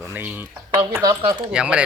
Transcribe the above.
นี่ ยังไม่ได้